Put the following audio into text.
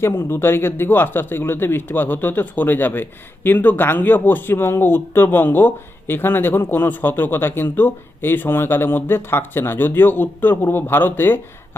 এবং 2 তারিখের দিকেও আস্তে আস্তে এগুলোতে বৃষ্টিপাত হতে হতে সরে যাবে। কিন্তু গাঙ্গেয় পশ্চিমবঙ্গ, উত্তরবঙ্গ এখানে দেখুন কোনো সতর্কতা কিন্তু এই সময়কালের মধ্যে থাকছে না। যদিও উত্তর পূর্ব ভারতে